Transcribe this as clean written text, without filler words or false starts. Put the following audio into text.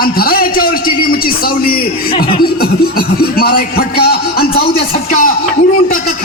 आणि धरा याच्यावर स्टेडियमची सावली. मारा एक फटका आणि जाऊ द्या सटका, उडवून टाका.